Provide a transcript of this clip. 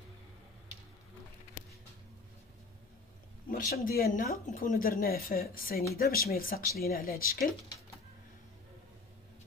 المرشم ديالنا نكونوا درناه في السنيده باش ما يلصقش لينا على هذا الشكل.